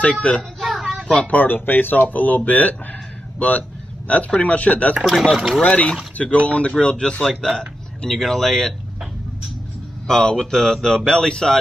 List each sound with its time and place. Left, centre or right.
0.0 s speech: left
0.7 s a sound: centre
1.2 s speech: left
5.0 s speech: centre
5.6 s speech: left
10.0 s speech: centre